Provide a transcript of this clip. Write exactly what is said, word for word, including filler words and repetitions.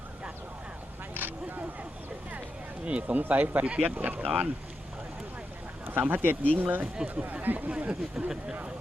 นี่สงสัยแฟ พี่เปียกจัดการ สามห้าเจ็ดยิงเลย